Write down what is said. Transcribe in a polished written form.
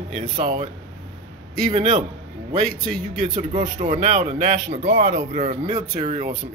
And saw it. Even them. Wait till you get to the grocery store now, the National Guard over there, the military or some